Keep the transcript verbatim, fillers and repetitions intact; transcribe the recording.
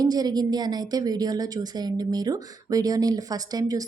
ఏం జరిగింది అని అయితే వీడియోలో చూసేయండి. మీరు వీడియోని ఫస్ట్ టైం చూస్తే.